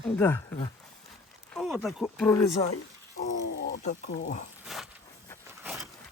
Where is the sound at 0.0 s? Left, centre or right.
Centre.